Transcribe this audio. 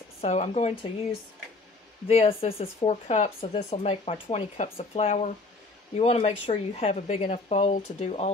So I'm going to use this. This is 4 cups, so this will make my 20 cups of flour. You want to make sure you have a big enough bowl to do all